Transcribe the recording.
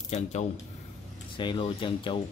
Chân chu, xe lô chân chu.